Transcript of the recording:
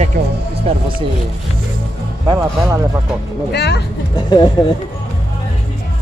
Quer que eu espero você? Vai lá levar a coca, melhor.